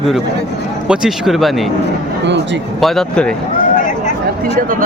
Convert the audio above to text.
গরু 25 কুরবানি। জি। কয় দাঁত করে? তিনটা।